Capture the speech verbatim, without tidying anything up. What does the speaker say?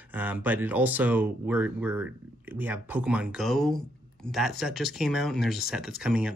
Um, but it also, we're, we're, we have Pokemon Go. That set just came out, and there's a set that's coming out.